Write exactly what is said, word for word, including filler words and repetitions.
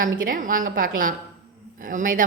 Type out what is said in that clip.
காமிக்கிறேன், வாங்க பார்க்கலாம். மைதா.